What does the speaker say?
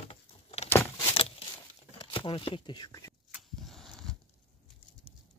Onu çek de şu küçük.